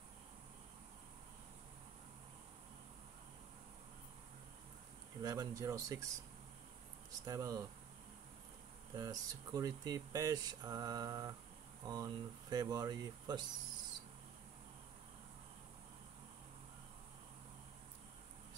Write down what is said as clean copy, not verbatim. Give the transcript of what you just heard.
11.06 stable. The security patch are on February 1st.